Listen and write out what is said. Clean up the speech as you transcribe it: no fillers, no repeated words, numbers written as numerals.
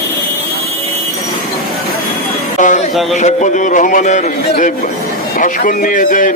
শেখ মুজিবুর রহমানের যে ভাস্কর নিয়ে যে।